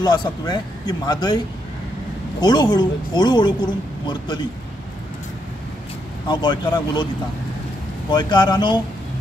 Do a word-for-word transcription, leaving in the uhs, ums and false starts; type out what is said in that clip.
आसा तुवें की म्हादय हळू हळू हळू हळू करून मरतली. हांव गोंयकारांक उलो दितां, गोंयकारांनो.